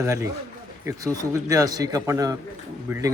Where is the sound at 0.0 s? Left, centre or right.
Centre.